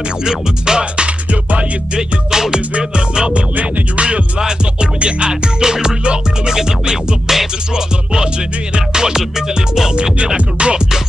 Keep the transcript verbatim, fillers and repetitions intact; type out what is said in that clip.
Hypnotized. Your body is dead, your soul is in another land, and you realize, so open your eyes. Don't be reluctant to look at the face of mass destruction. Bust you, then I crush you, mentally fuck you, then I corrupt you.